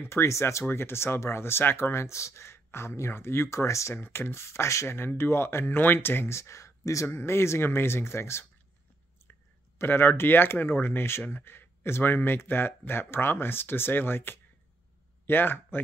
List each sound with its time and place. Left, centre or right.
0.0 s speech: left
3.9 s speech: left
7.1 s speech: left
9.8 s speech: left